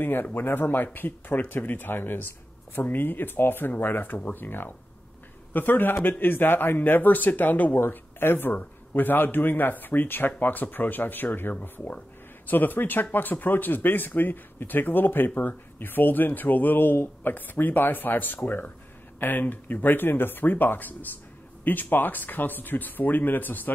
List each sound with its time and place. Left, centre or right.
0.0 s speech: left